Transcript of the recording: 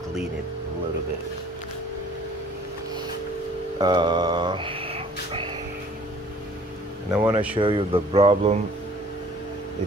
Clean it a little bit. And I want to show you the problem.